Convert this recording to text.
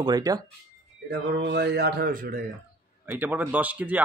করে এটা? এটা পড়বো ভাই 1800 টাকা। এটা পড়বে 10 কেজি।